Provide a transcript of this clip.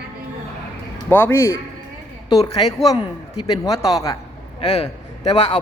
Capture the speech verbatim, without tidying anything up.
บอพี่ ตูดไขควงที่เป็นหัวตอกอ่ะ เออ แต่ว่าเอา